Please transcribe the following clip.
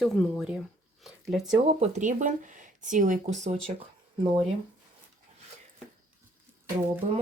В норі. Для цього потрібен цілий кусочок норі. Робимо.